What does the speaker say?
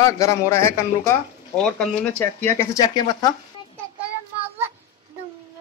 गर्म हो रहा है कन्नू का, और कन्नू ने चेक किया, कैसे चेक किया मत्था?